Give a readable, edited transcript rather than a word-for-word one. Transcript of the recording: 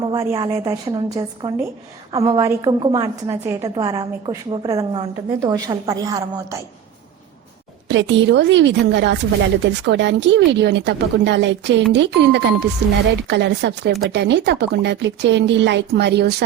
అమ్మవారి ఆలయ దర్శనం చేసుకోండి. అమ్మవారి కుంకుమార్చన చేయటం ద్వారా మీకు శుభప్రదంగా ఉంటుంది. దోషాలు పరిహారం అవుతాయి. ప్రతిరోజు ఈ విధంగా రాశి ఫలాలు తెలుసుకోవడానికి వీడియోని తప్పకుండా లైక్ చేయండి. క్రింద కనిపిస్తున్న red colour subscribe button ని తప్పకుండా క్లిక్ చేయండి. లైక్ మరియు